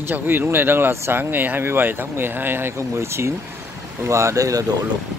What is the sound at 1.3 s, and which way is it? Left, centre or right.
Speech, right.